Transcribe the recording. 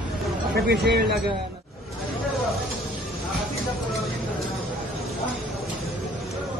这边是那个。